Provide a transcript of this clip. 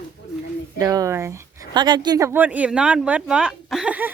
โดยพากันกินข้าวปุ้นอิ่มนอนเบิดบ่